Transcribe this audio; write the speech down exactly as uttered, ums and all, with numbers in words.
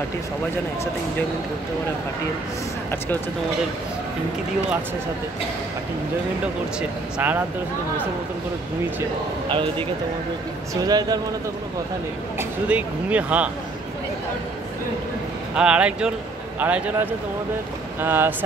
ফাটিয়ে সবাই যেন একসাথে এনজয়মেন্ট করতে পারে ফাটিয়ে। আজকে হচ্ছে তোমাদের পিঙ্কি দিও আছে সাথে, ফাটিয়ে এনজয়মেন্টও করছে, সারা রাত ধরে শুধু মোষের মতন করে ঘুমিয়েছে। আর ওইদিকে তোমাদের সোজাইদার মানে তো কোনো কথা নেই, শুধু এই ঘুমিয়ে হাঁ। আর আরেকজন আরেকজন আছে তোমাদের।